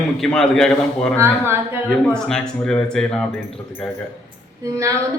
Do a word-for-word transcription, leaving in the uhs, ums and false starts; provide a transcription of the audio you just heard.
முக்கியமாக அதுக்காக தான் போகிறோம். ஆமா, அதுக்காக தான். ஈவினிங் ஸ்நாக்ஸ் மாதிரி ஏதாவது செய்யலாம் அப்படின்றதுக்காக. நான் வந்து.